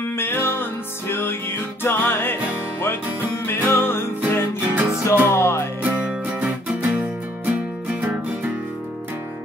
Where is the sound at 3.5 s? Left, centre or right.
Left.